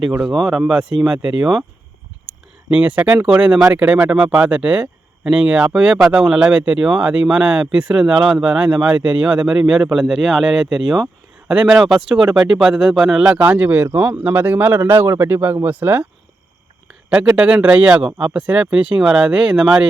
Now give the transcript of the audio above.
கொடுக்கும், ரொம்ப அசிங்கமாக தெரியும். நீங்கள் செகண்ட் கோடு இந்த மாதிரி கிடைமட்டமாக பார்த்துட்டு நீங்கள் அப்போவே பார்த்தா உங்களுக்கு நல்லாவே தெரியும். அதிகமான பிசுறு இருந்தாலும் வந்து பார்த்தீங்கன்னா இந்த மாதிரி தெரியும். அதே மாதிரி மேடு பள்ளம் தெரியும், அலையலையாக தெரியும். அதே மாதிரி நம்ம ஃபஸ்ட்டு கோடு பட்டி பார்த்தது வந்து பார்த்தீங்கன்னா நல்லா காஞ்சி போயிருக்கும். நம்ம அதுக்கு மேலே ரெண்டாவது கோடு பட்டி பார்க்கும்போது டக்கு டக்குன்னு ட்ரை ஆகும். அப்போ சரியாக ஃபினிஷிங் வராது. இந்த மாதிரி.